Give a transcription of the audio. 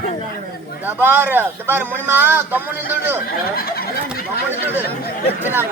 தபாரு தபாரு முனிமா, கம்முன்னு இருந்துடு, கம்முன்னு இருந்துடு.